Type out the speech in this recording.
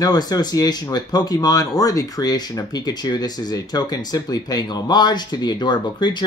No association with Pokemon or the creation of Pikachu. This is a token simply paying homage to the adorable creature.